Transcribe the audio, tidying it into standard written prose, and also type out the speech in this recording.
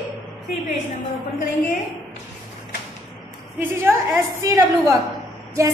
3 page number open करेंगे। This is your SCW work. जैसे।